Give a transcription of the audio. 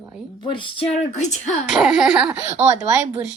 Давай. Борщара котяра. О, давай борщ.